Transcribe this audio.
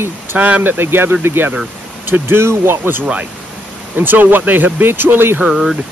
Time that they gathered together to do what was right. And so what they habitually heard